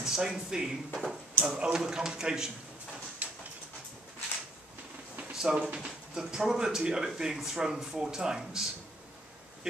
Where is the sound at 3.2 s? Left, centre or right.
Right.